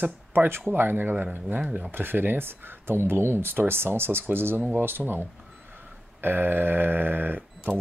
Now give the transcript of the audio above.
Particular, né, galera? Né? É uma preferência. Então, bloom, distorção, essas coisas eu não gosto, não. Então,